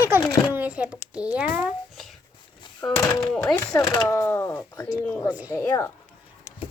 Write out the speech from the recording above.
색깔을 이용해서 해볼게요. 엘사가 그린 건데요.